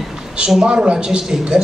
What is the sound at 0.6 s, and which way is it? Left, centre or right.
A man's voice, right.